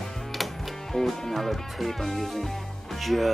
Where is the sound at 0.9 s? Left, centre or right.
Centre.